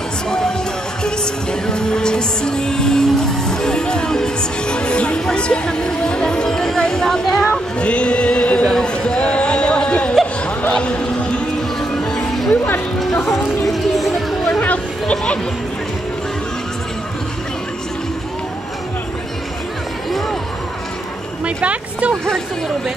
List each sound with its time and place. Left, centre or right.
0.3 s music: centre
7.8 s music: left
8.7 s a sound: centre
10.7 s run: left
13.7 s music: centre
14.6 s chatter: left
20.1 s music: centre
21.5 s a sound: right